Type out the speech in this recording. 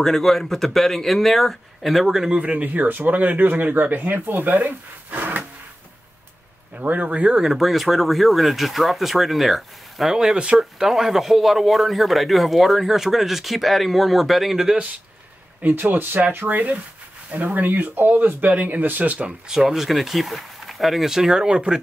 We're going to go ahead and put the bedding in there, and then we're going to move it into here. So what I'm going to do is I'm going to grab a handful of bedding, and right over here, I'm going to bring this right over here. We're going to just drop this right in there. And I only have a certain, I don't have a whole lot of water in here, but I do have water in here. So we're going to just keep adding more and more bedding into this until it's saturated. And then we're going to use all this bedding in the system. So I'm just going to keep adding this in here. I don't want to put it